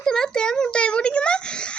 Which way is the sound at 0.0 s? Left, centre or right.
Centre.